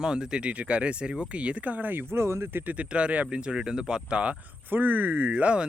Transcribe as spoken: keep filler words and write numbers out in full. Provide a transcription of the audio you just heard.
வந்து திட்டிட்டு இருக்காரு. சரி ஓகே, எதுக்காகடா இவ்வளோ வந்து திட்டு திட்டுறாரு அப்படின்னு சொல்லிட்டு வந்து பார்த்தா ஃபுல்லாக வந்து.